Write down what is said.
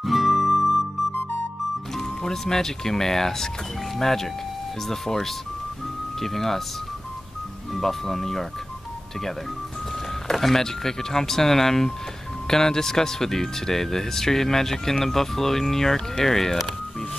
What is magic, you may ask? Magic is the force keeping us in Buffalo, New York, together. I'm Magic Baker Thompson, and I'm gonna discuss with you today the history of magic in the Buffalo, New York area. We've